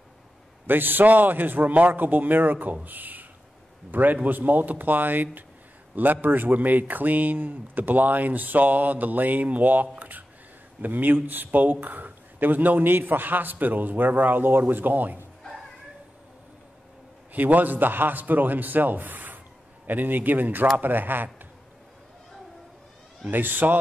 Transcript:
They saw his remarkable miracles. Bread was multiplied, lepers were made clean, the blind saw, the lame walked, the mute spoke. There was no need for hospitals wherever our Lord was going. He was the hospital himself at any given drop of the hat. And they saw